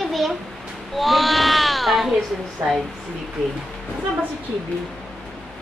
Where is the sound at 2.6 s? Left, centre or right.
Right.